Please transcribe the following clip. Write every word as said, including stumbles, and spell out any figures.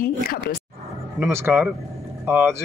खबरों। नमस्कार। आज।